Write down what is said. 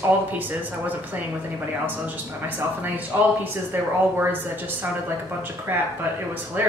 All the pieces. I wasn't playing with anybody else, I was just by myself, and I used all the pieces. They were all words that just sounded like a bunch of crap, but it was hilarious.